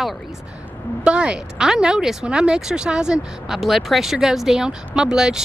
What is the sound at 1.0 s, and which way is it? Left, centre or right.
Speech, centre.